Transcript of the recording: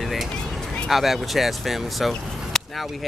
Today, Outback with Chaz family. So now we